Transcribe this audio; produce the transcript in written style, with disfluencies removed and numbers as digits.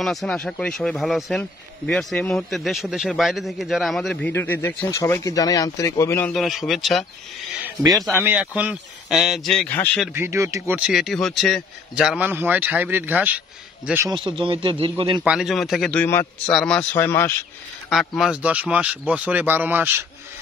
আছেন? আশা করি সবাই ভালো আছেন। ভিউয়ার্স, এই মুহূর্তে দেশ ও দেশের বাইরে থেকে যারা আমাদের ভিডিওটি দেখছেন সবাইকে জানাই আন্তরিক অভিনন্দন ও শুভেচ্ছা। ভিউয়ার্স, আমি এখন যে ঘাসের ভিডিওটি করছি এটি হচ্ছে German white hybrid ঘাস। যে সমস্ত জমিতে দীর্ঘদিন পানি জমে থাকে, 2 মাস, 4 মাস, 6 মাস, 8 মাস, 10 মাস, বছরে 12 মাস,